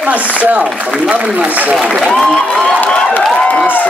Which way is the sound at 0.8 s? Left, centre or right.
Centre.